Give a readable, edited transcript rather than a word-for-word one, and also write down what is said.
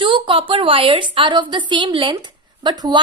Two copper wires are of the same length, but